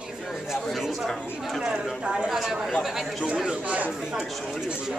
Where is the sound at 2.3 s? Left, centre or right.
Centre.